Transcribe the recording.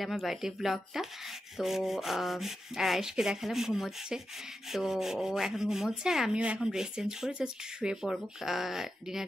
আমার বার্থডে ব্লগটা। তো আর আয়েশকে দেখালাম ঘুমোচ্ছে, তো ও এখন ঘুমোচ্ছে, আর আমিও এখন ড্রেস চেঞ্জ করে জাস্ট শুয়ে পড়বো ডিনার।